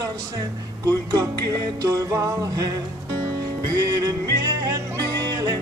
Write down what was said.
Sen, kuinka kietoi valhe pienen miehen mielen.